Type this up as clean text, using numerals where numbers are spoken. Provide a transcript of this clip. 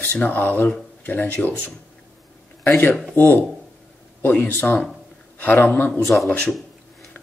Nəfsinə ağır gələn şey olsun. Əgər o insan haramdan uzaqlaşıb,